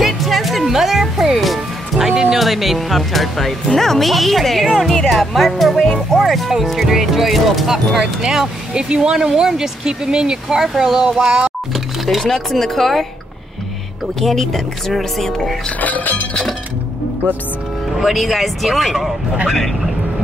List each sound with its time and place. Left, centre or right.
0.0 s music: centre
2.4 s speech: centre
8.7 s speech: right
11.4 s music: centre
12.3 s speech: centre
14.2 s speech: centre
15.8 s speech: left
17.9 s speech: centre